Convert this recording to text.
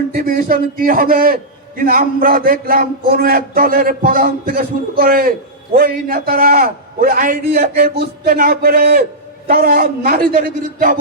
Contribution কি হবে? কিন্তু আমরা দেখলাম কোন এক দলের প্রধান থেকে শুরু করে ওই নেতারা ওই আইডিয়াকে বুঝতে না পেরে তারা নারীদের বিরুদ্ধে।